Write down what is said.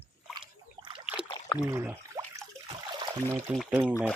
นี่เหรอ ทำไมตึงๆแบบ